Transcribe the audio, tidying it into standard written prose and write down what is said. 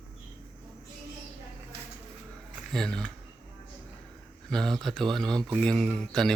Yan o. Nakakatawa naman pag yung tanim.